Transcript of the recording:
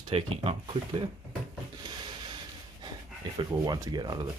Taking out quickly if it will want to get out of the